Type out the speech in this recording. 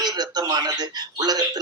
இரத்தமானது உலகத்தில்.